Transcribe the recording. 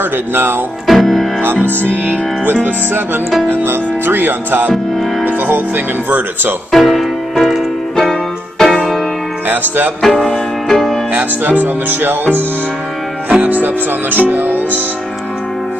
Now on the C with the 7 and the 3 on top, with the whole thing inverted. So half step, half steps on the shells, half steps on the shells.